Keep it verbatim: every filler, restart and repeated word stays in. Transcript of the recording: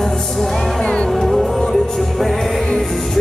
Side of the road that your man.